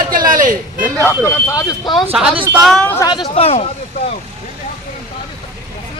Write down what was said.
వర్ధిల్లాలి. ఢిల్లీ హక్కులను సాధిస్తాం. సాధిస్తాం, సాధిస్తాం. సాధిస్తాం.